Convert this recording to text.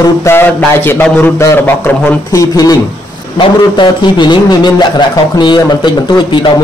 Router ដែលជាដុំ router របស់ក្រុមហ៊ុន TP-Link។ ដុំ router TP-Link វាមានលក្ខណៈខុសគ្នាបន្តិចបន្តួចពីដុំ។